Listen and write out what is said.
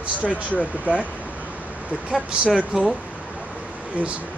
Stretcher at the back. The cap circle is